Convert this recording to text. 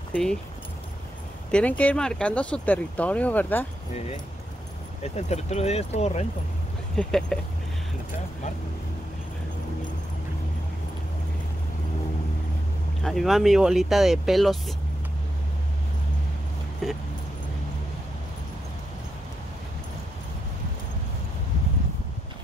Sí. Tienen que ir marcando su territorio, ¿verdad? Sí. Este el territorio de ella es todo Renton. Donde sea, marca. Ahí va mi bolita de pelos.